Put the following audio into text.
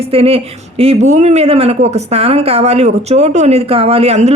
ఈ భూమి మీద మనకు ఒక స్థానం కావాలి, ఒక చోటు అనేది కావాలి. అందులో.